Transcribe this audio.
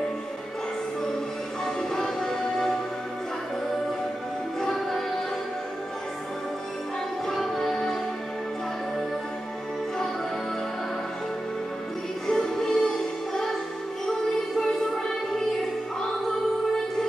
That's when we uncover, cover, cover. That's when we uncover, cover, cover. We could build a universe right here. All the world could.